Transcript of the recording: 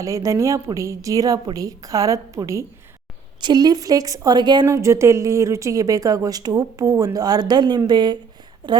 ಧನಿಯಾ ಪುಡಿ, ಜೀರಾ ಪುಡಿ, ಖಾರದ ಪುಡಿ, ಚಿಲ್ಲಿ ಫ್ಲೇಕ್ಸ್, ಆರ್ಗ್ಯಾನೋ ಜೊತೆಯಲ್ಲಿ ರುಚಿಗೆ ಬೇಕಾಗುವಷ್ಟು ಉಪ್ಪು, ಒಂದು ಅರ್ಧ ಲಿಂಬೆ.